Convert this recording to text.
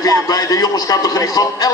Weer bij de jongenscategorie van